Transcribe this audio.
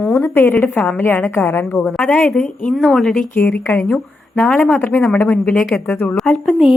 3 പേരുടെ ഫാമിലിയാണ് കയറാൻ പോകുന്നത്. അതായത് ഇന്ന് ഓൾറെഡി കയറി കഴിഞ്ഞു, നാളെ മാത്രമേ നമ്മുടെ മുൻപിലേക്ക് എത്തത്തുള്ളൂ. അല്പം.